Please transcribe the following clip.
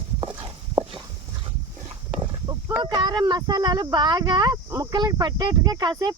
ఉప్పు కారం మసాలాలు బాగా ముక్కలకు పట్టేట్టుగా కాసేపు.